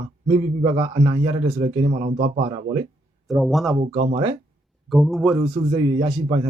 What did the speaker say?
မိမိဘက်က အနိုင်ရတတ်တယ်ဆိုတဲ့ ကိန်းထဲမှာတော့ သွားပါတာပေါ့လေ။ ဆိုတော့ ဝမ်းသာဖို့ကောင်းပါတယ်။ ဂုဏ်ထူးဘွဲ့ထူးဆုတံဆိပ်တွေ ရရှိပိုင်ဆိုင်